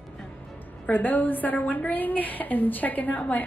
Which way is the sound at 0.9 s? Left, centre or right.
Left.